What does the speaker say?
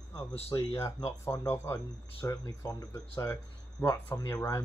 Obviously not fond of. I'm certainly fond of it. So right from the aroma.